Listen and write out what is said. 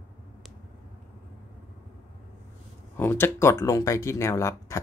ผมจะกดลงไปที่แนวรับถัด